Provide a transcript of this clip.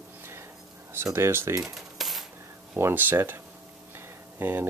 So there's the one set, and